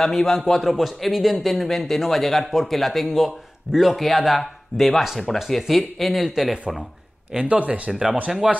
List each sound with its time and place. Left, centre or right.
0.0 s a man's voice: centre
7.3 s speech: right
8.4 s speech: centre